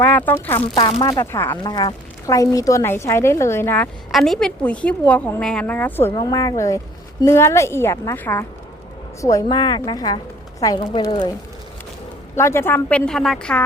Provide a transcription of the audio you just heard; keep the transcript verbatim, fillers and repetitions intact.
ว่าต้องทำตามมาตรฐานนะคะ ใครมีตัวไหนใช้ได้เลยนะ อันนี้เป็นปุ๋ยขี้วัวของแนนนะคะ สวยมากๆเลย เนื้อละเอียดนะคะ สวยมากนะคะ ใส่ลงไปเลย เราจะทำเป็นธนาคาร